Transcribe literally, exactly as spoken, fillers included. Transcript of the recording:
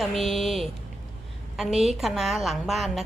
จะมี อันนี้คะน้าหลังบ้านนะ